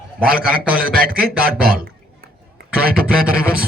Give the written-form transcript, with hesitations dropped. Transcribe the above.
Ball connect అవ్వలేదు bat కి, dot ball. Try to play the reverse.